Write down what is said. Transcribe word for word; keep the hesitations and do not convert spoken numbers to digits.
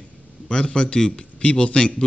Why the fuck do people think